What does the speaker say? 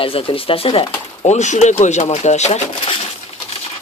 Zaten isterse de. Onu şuraya koyacağım arkadaşlar.